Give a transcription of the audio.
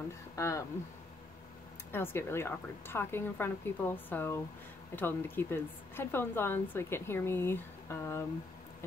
I also get really awkward talking in front of people, so I told him to keep his headphones on so he can't hear me. And